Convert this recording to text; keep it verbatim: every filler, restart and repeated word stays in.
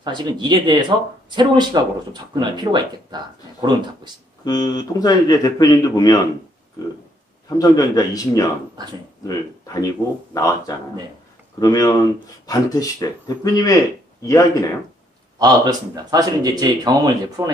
사실은 일에 대해서 새로운 시각으로 좀 접근할 필요가 있겠다. 네, 그런 잡고 있습니다. 그 통상 이제 대표님도 보면 그 삼성전자 이십 년을 아, 네. 다니고 나왔잖아요. 네. 그러면 반테 시대 대표님의 이야기네요. 아, 그렇습니다. 사실은 이제 제 경험을 이제 풀어낸.